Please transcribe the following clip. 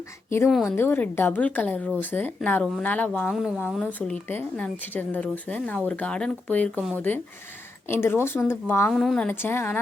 இதுவும் வந்து ஒரு double colour rose. நான் ரொம்ப நாளாக வாங்கணும் வாங்கணும்னு சொல்லிட்டு நினச்சிட்டு இருந்த ரோஸு. நான் ஒரு கார்டனுக்கு போயிருக்கும் போது இந்த ரோஸ் வந்து வாங்கணும்னு நினச்சேன். ஆனால்